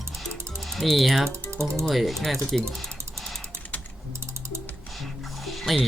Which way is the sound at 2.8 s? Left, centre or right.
Centre.